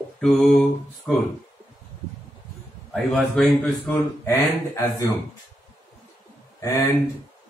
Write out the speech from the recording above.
To school. I was going to school and assumed. And